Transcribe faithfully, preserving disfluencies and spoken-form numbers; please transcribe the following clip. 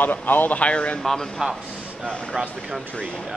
All the higher end mom and pops uh, across the country.